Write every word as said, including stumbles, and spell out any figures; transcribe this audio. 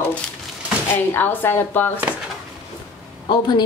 And outside the box, opening.